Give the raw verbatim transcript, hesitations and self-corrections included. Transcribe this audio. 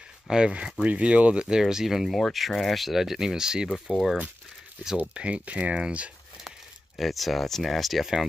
I've revealed that there's even more trash that I didn't even see before. These old paint cans. It's, uh, it's nasty. I found